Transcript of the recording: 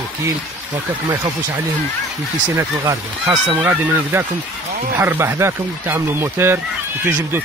Tranquille، وهكاك ما يخافوش عليهم البيسينات الغارقة، خاصة من غادي من قداكم البحر بحذاكم، تعملوا موتور وتجبدوا.